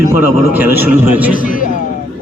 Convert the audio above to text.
এরপর আবারও খেলা শুরু হয়েছে।